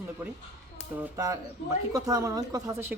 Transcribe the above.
করি। তো তার বাকি কথা, আমার অনেক কথা আছে।